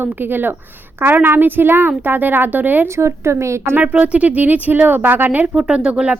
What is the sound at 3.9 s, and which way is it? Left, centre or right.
Speech, right.